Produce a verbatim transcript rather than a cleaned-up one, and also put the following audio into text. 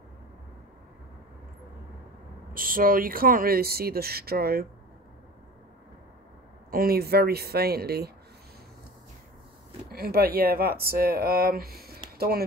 So you can't really see the strobe, only very faintly. But yeah, that's it. Um, don't wanna